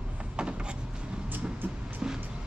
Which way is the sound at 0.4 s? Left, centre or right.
Right.